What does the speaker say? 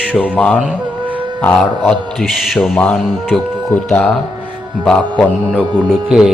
দৃশ্যমান আর অদৃশ্যমান যোগ্যতা বা পণ্যগুলোকে।